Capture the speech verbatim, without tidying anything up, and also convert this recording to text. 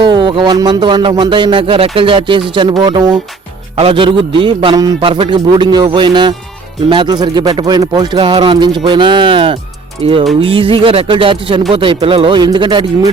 ఒక one month one and half month అయినాక రెక్కలు జార్చేసి చనిపోవటం అలా జరుగుద్ది. మనం పర్ఫెక్ట్గా బ్రూడింగ్ ఇవ్వకపోయినా, మేతలు సరిగ్గా పెట్టకపోయినా, పౌష్టికాహారం అందించకపోయినా ఈజీగా రెక్కలు జార్చి చనిపోతాయి పిల్లలు. ఎందుకంటే వాటికి ఇమ్యూనిటీ.